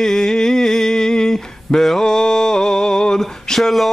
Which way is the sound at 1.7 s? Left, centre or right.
Centre.